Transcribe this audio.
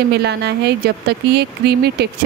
मिलाना है जब तक कि ये क्रीमी टेक्सचर।